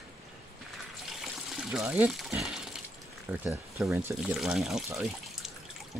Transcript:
Dry it, or to rinse it and get it wrung out, sorry.